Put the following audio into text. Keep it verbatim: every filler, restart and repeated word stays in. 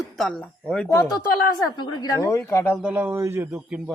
তলা। ওই তো। কত তলা আছে আপনাদের গ্রামে? ওই কাঁঠালতলা, ওই যে দক্ষিণ।